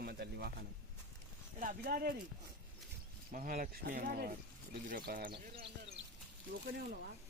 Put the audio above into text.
తల్లి వాహనం. మహాలక్ష్మి అమ్మవారు రుద్రపాల.